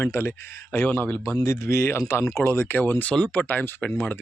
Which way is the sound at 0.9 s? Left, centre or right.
Left.